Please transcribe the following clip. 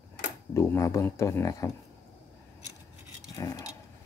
ดูมาเบื้องต้นนะครับ